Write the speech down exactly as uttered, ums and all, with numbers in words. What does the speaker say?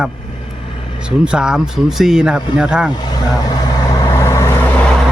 ศูนย์สามศูนย์สี่นะครับ เป็นแนวทางนะครับ